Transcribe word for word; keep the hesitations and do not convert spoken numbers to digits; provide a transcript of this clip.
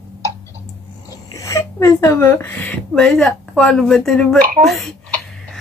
Baisa baisa waan dubbatte dubbadhu.